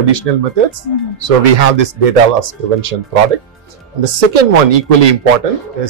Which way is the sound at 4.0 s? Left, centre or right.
Right.